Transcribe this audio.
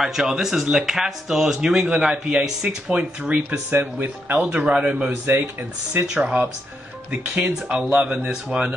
Alright, y'all, this is Le Castor's New England IPA, 6.3% with El Dorado Mosaic and Citra hops. The kids are loving this one.